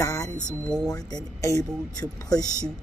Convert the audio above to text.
God is more than able to push you.